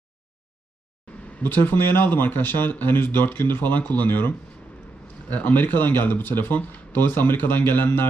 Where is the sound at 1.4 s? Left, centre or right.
Left.